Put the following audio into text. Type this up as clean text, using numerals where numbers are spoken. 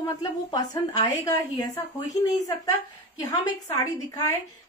मतलब वो पसंद आएगा ही, ऐसा हो ही नहीं सकता कि हम एक साड़ी दिखाएं।